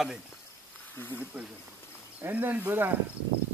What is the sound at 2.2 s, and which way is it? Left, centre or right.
Speech, right.